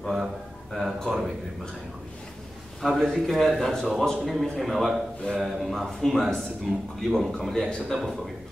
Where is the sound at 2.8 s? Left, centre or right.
Centre.